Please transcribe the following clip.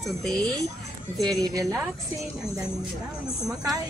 Today, very relaxing. Ang daming tao na kumakain.